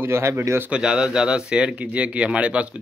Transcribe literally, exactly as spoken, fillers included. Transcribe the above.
जो है वीडियोस को ज़्यादा से ज़्यादा शेयर कीजिए कि हमारे पास कुछ।